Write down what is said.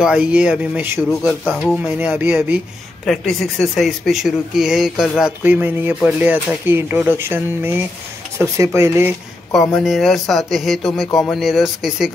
तो आइए, अभी मैं शुरू करता हूँ। मैंने अभी अभी प्रैक्टिस एक्सरसाइज पे शुरू की है। कल रात को ही मैंने ये पढ़ लिया था कि इंट्रोडक्शन में सबसे पहले कॉमन एरर्स आते हैं, तो मैं कॉमन एरर्स कैसे।